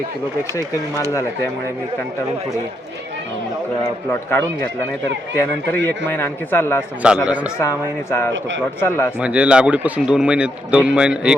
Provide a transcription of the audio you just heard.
किलोपेक्षाही कमी माल झाला, त्यामुळे मी कंटाळून थोडी मग प्लॉट काढून घेतला. नाही तर त्यानंतरही एक महिना आणखी चालला असता, म्हणजे साधारण चालला असता. 6 महिने तो प्लॉट चालला असता. म्हणजे लागवडीपासून 2 महिने, 2 महिने.